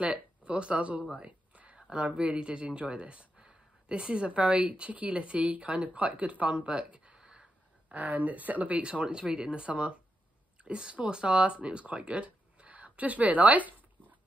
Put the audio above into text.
Lit, 4 stars all the way. And I really did enjoy this. This is a very chicky litty, kind of quite good fun book. And it's set on the beach, so I wanted to read it in the summer. This is 4 stars and it was quite good. Just realised